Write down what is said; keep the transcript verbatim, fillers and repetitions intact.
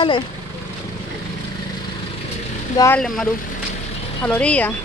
Dale. Dale, Maru. A la orilla.